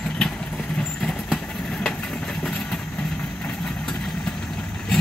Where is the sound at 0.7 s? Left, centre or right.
Centre.